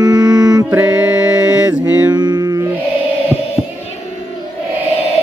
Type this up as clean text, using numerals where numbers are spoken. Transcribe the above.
Praise Him.